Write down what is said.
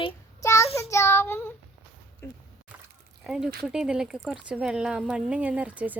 രുക്കുട്ടി ഇതിലൊക്കെ കുറച്ച് വെള്ളം, മണ്ണ് ഞാൻ നിറച്ച് വെച്ച.